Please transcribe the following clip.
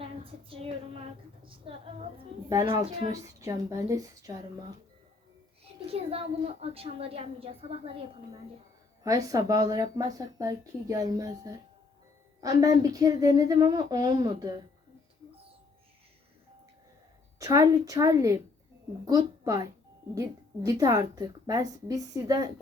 Ben titriyorum arkadaşlar. Altıma Ben altıma sıçacağım. Ben de sıçarım ha. Bir kez daha bunu akşamları yapmayacağız. Sabahları yapalım bence. Hayır, sabahları yapmazsak belki gelmezler. Ama ben bir kere denedim ama olmadı. Charlie, Charlie, goodbye. Git, git artık. Biz sizden.